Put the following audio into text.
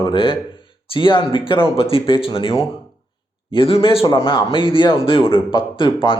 அவர் cyan விக்ரமை பற்றி பேச்சு வந்தனையும் எதுவுமே சொல்லாமல் அமைதியாக வந்து ஒரு 10-15.